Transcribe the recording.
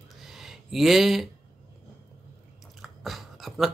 ये अपना।